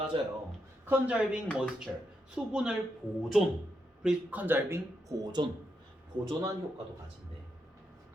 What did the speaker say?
맞아요. Conserving moisture, 수분을 보존, conserving 보존, 보존한 효과도 가진대.